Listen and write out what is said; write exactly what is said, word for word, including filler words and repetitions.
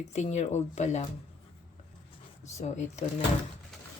fifteen year old pa lang. So, ito na.